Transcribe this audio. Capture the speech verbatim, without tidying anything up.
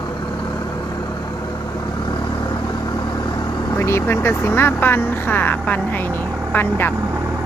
มื้อนี้เพิ่นก็สิมาปั่นค่ะ ปั่นให้นี่ ปั่นดำ